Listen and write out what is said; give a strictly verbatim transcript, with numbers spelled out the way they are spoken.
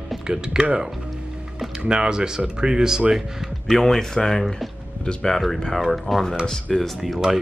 Good to go. Now, as I said previously, the only thing that is battery powered on this is the light.